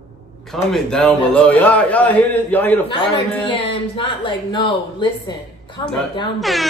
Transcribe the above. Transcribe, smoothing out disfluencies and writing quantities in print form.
Comment down below. Y'all hear this? Y'all hear the fire, Not in our DMs. Not like, no, listen. Comment down below.